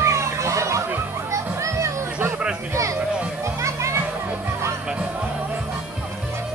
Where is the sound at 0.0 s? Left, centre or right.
Right.